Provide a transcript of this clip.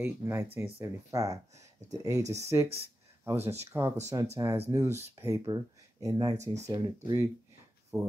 8, 1975. At the age of 6, I was in Chicago Sun-Times newspaper in 1973 for